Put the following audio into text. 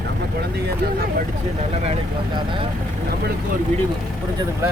நம்ம குழந்தைங்க நல்லா படித்து நல்ல வேலைக்கு வந்தாதான் நம்மளுக்கு ஒரு விடிவு, புரிஞ்சதுங்களா?